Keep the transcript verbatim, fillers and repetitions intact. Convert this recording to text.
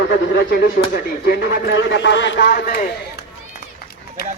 दुसरा चेंडू शिवासाठी. चेंडू मात्र हवेत, पाहूया काय होतंय.